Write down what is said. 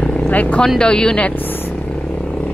Like condo units.